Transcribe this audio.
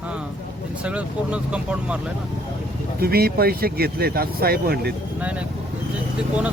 हां, त्यांनी सगळं पूर्णच कंपाऊंड मारलंय ना. तुम्ही पैसे घेतलेत असं साहेब म्हणलेत. नाही, त्याच्यातले कोणच.